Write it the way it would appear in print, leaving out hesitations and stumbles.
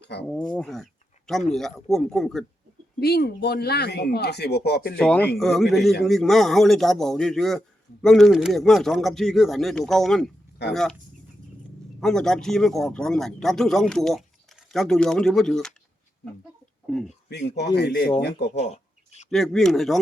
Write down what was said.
ครับ โอ้ ทำนี่ละความคิด วิ่งบนล่าง วิ่ง บ่พ่อ จังซี่บ่พ่อ เป็นเลขวิ่ง เออ มันเป็นเลขวิ่งมา เฮาเลยจับเอาซื่อๆ บางหนึ่งนี่เลขมา 2 กับ 4 คือกันในตัวเก่ามัน ครับ นะ เฮามาจับ 4 มันก็ออก 2 บาด จับทั้งสองตัว จับตัวเดียวมันสิบ่ถืก วิ่งพ่อให้เลขหยังก็พ่อ เลขวิ่งให้ 2